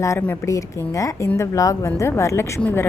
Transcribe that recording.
எல்லாரும் எப்படி இருக்கீங்க? இந்த vlog வந்து வரலட்சுமி.